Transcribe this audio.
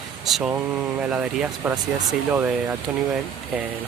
Son heladerías, por así decirlo, de alto nivel. Los